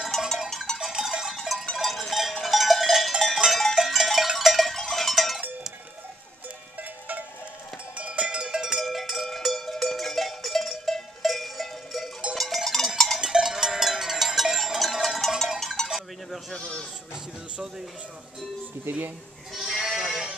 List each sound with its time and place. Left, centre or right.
0.1 s cowbell: centre
0.7 s cowbell: centre
6.8 s cowbell: right
7.9 s cowbell: right
8.8 s cowbell: centre
13.2 s cowbell: centre
15.9 s a sound: centre
16.5 s sheep: centre
17.1 s a sound: centre
18.9 s speech: right
19.5 s sheep: centre
20.0 s music: centre